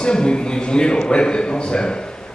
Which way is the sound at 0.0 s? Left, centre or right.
Left.